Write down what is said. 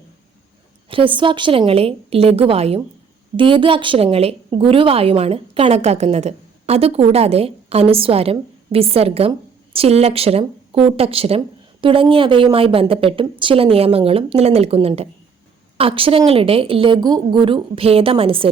ഹ്രസ്വാക്ഷരങ്ങളെ ലഘുവായും ദീർഘാക്ഷരങ്ങളെ ഗുരുവായുമാണ് കണക്കാക്കുന്നത്. അതുകൂടാതെ അനുസ്വാരം, വിസർഗം, ചില്ലക്ഷരം, കൂട്ടക്ഷരം തുടങ്ങിയവയുമായി ബന്ധപ്പെട്ടും ചില നിയമങ്ങളും നിലനിൽക്കുന്നുണ്ട്. അക്ഷരങ്ങളുടെ ലഘു ഗുരു ഭേദമനുസരിച്ച്.